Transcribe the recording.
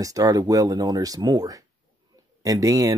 And started welding on her some more. And then